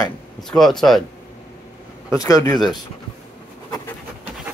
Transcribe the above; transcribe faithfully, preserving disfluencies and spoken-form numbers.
Let's go outside. Let's go do this.